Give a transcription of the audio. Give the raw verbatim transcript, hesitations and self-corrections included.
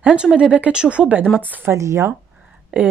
هانتوما دابا كتشوفوا بعد ما تصفى ليا.